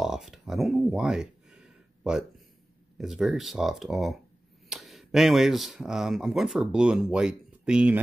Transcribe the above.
I don't know why, but it's very soft. Oh, anyways, I'm going for a blue and white theme.